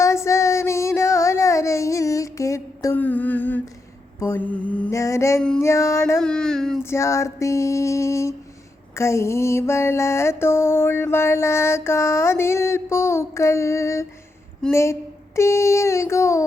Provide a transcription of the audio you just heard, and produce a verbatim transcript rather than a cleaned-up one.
കസവിനാൽ അരയിൽ കെട്ടും പൊന്നരഞ്ഞാണം ചാർത്തി. കൈവള തോൾവള കാതിൽ പൂക്കൾ നെറ്റിയിൽ ഗോ.